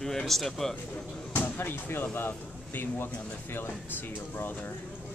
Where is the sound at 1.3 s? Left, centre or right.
Left.